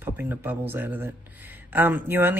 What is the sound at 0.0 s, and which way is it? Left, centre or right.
A man's voice, centre.